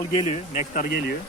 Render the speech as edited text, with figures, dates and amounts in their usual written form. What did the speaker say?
Geliyor, nektar geliyor.